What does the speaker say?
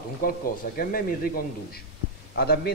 Un qualcosa che a me mi riconduce ad ambienti.